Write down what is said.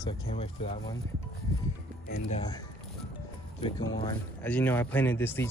So I can't wait for that one. And we go on. As you know, I planted this